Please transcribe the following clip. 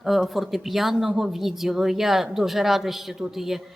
фортепіанного відділу. Я дуже рада, що тут є.